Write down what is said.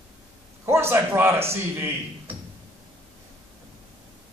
Of course I brought a CV.